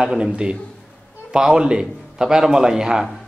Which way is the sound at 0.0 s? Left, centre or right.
Centre.